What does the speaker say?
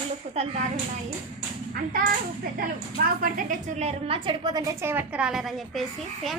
కుతంత్రాలు ఉన్నాయి అంటారు పెద్దలు. బాగుపడుతుంటే చూడలేరు, మా చెడిపోతుంటే చేయబట్టుకురాలేరు అని చెప్పేసి. సేమ్.